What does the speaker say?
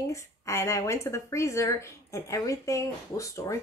And I went to the freezer and everything was stored.